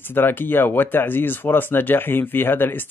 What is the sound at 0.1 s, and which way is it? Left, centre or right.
Speech, left.